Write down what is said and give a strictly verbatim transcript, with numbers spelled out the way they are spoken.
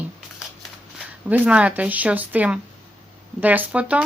Ви знаєте, що з тим деспотом.